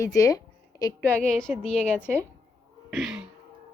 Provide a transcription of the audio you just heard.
এই যে একটু আগে এসে দিয়ে গেছে।